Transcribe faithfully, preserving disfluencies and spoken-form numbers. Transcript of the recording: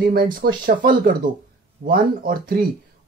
Elements को shuffle कर दो, वन और थ्री।